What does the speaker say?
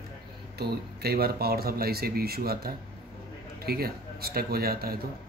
तो कई बार power supply से भी इशू आता है, ठीक है, स्टक हो जाता है। तो।